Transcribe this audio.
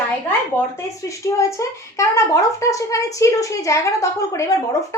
জায়গায় গর্তের সৃষ্টি হয়েছে, কেননা বরফটা সেখানে ছিল, সেই জায়গাটা দখল করে এবার বরফটা।